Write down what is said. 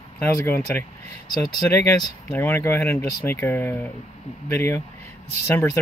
How's it going today? So today, guys, I want to go ahead and just make a video. It's December